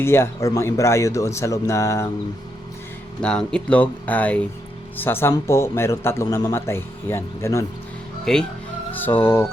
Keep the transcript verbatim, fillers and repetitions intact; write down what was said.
Or mga embryo doon sa loob ng ng itlog ay sa sampo, mayroon tatlong namamatay. Yan, ganun. Okay? So,